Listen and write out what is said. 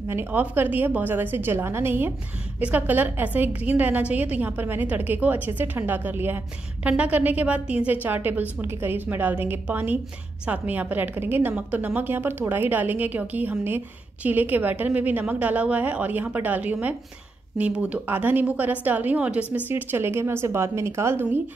मैंने ऑफ कर दिया है, बहुत ज़्यादा इसे जलाना नहीं है, इसका कलर ऐसा ही ग्रीन रहना चाहिए। तो यहाँ पर मैंने तड़के को अच्छे से ठंडा कर लिया है। ठंडा करने के बाद 3 से 4 टेबल स्पून के करीब इसमें डाल देंगे पानी। साथ में यहाँ पर ऐड करेंगे नमक। तो नमक यहाँ पर थोड़ा ही डालेंगे क्योंकि हमने चीले के बैटर में भी नमक डाला हुआ है। और यहाँ पर डाल रही हूँ मैं नींबू, तो आधा नींबू का रस डाल रही हूँ और जो इसमें सीड्स चले गए मैं उसे बाद में निकाल दूंगी।